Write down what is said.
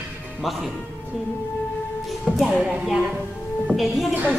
Magia. Ya verás, Yago. El día que